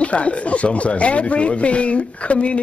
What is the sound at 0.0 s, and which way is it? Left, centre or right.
Speech, left.